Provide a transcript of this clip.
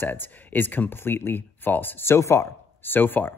Is completely false. So far. So far.